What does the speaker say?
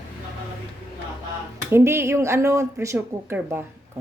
Hindi yung ano, pressure cooker ba?